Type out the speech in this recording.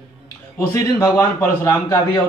उसी दिन भगवान परशुराम का भी।